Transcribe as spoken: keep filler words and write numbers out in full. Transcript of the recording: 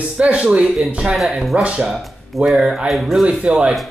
Especially in China and Russia, where I really feel like